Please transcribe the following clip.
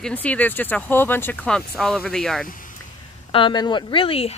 You can see there's just a whole bunch of clumps all over the yard. And what really